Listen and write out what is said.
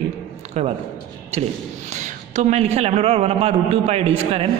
कोई बात नहीं। चलिए, तो मैं लिखा लैम्डा बराबर 1/√2 pi d square n।